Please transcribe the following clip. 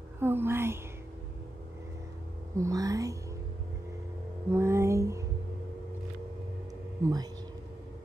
Oh my. My. My. My.